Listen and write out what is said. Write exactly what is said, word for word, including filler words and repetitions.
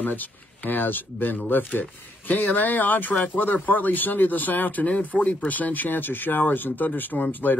Limits has been lifted. K M A on track weather, partly sunny this afternoon, forty percent chance of showers and thunderstorms later.